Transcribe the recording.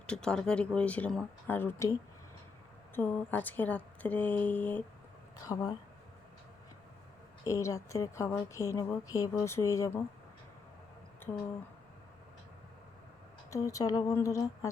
একটু তরকারি করেছিল মা আর রুটি। তো আজকে রাত্রে এই খাবার, এই রাত্রে খাবার খেয়ে নেবো, খেয়ে পরে শুয়ে যাব। তো তো চলো বন্ধুরা।